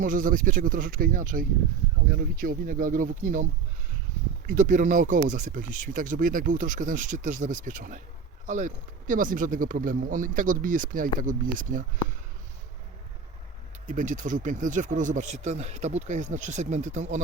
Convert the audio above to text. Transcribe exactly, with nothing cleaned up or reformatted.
Może zabezpieczę go troszeczkę inaczej, a mianowicie owinę go agrowłókniną i dopiero naokoło zasypę liśćmi, tak żeby jednak był troszkę ten szczyt też zabezpieczony. Ale nie ma z nim żadnego problemu. On i tak odbije z pnia, i tak odbije z pnia. I będzie tworzył piękne drzewko. No zobaczcie, ten, ta budka jest na trzy segmenty, tam ona